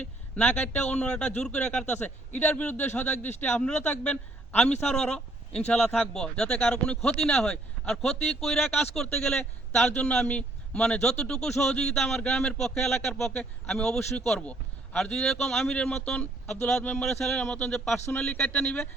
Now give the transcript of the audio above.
না কাটতে অন্যরা জোর করে কাটতেছে, এটার বিরুদ্ধে সজাগ দৃষ্টি আপনারা থাকবেন, আমি সারোয়ারও ইনশাল্লাহ থাকবো, যাতে কারো কোনো ক্ষতি না হয়। আর ক্ষতি কইরা কাজ করতে গেলে তার জন্য আমি মানে যতটুকু সহযোগিতা আমার গ্রামের পক্ষে, এলাকার পক্ষে আমি অবশ্যই করব। আর যদি এরকম আমিরের মতন, আব্দুল আহাদ মেম্বারের ছেলের মতন যে পার্সোনালি কাটটা নিবে,